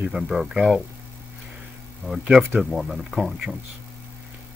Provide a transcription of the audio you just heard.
Even broke out. A gifted woman of conscience.